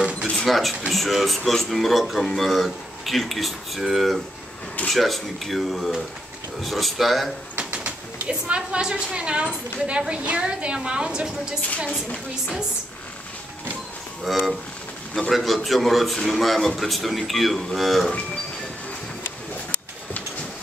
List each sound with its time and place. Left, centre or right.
0.5 s speech: centre
7.5 s a woman's voice: right
14.2 s speech: centre